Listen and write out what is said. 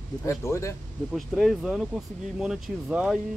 É doido, é? Depois de 3 anos eu consegui monetizar e.